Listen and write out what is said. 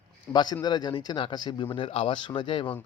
বাসিন্দারা জানিয়েছেন, আকাশে বিমানের আওয়াজ শোনা যায় এবং